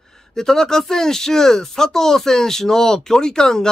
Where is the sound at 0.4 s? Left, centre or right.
Centre.